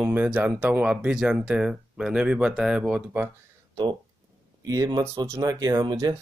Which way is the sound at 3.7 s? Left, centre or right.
Right.